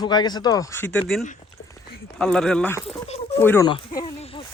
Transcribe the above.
শুকায় গেছে তো শীতের দিন, আল্লাহ রে আল্লাহ, কইরো না।